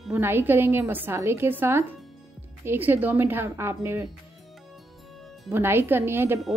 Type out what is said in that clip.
भुनाई करेंगे मसाले के साथ। 1 से 2 मिनट आपने भुनाई करनी है। जब